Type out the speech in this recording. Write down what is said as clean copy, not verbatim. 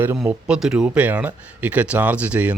30 രൂപയാണ് ഇക്ക ചാർജ് ചെയ്യുന്നത്.